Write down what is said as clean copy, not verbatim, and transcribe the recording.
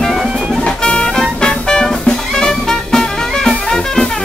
(no speech)